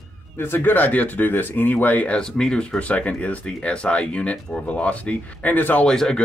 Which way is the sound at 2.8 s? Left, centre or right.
Left.